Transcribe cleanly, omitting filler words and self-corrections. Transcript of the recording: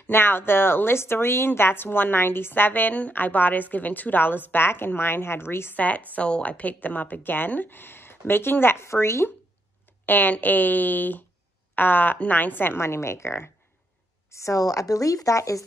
Now, the Listerine, that's $1.97. Ibotta is giving $2 back, and mine had reset, so I picked them up again, making that free and a 9-cent moneymaker. So I believe that is